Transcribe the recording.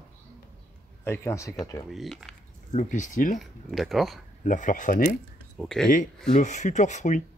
Avec un sécateur. Oui. Le pistil. D'accord. La fleur fanée. Ok. Et le futur fruit.